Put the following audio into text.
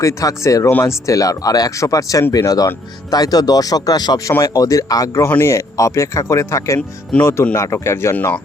থাকছে romance thriller আর 100% বিনোদন। তাই তো দর্শকরা সবসময় অধীর আগ্রহ নিয়ে অপেক্ষা করে থাকেন নতুন নাটকের জন্য।